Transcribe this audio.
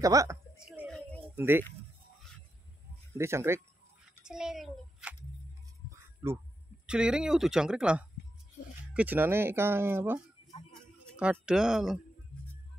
Apa? Endi? Endi jangkrik? Celiring. Luh, celiring ya udah jangkrik lah. Ki jenenge kae apa? Kadal.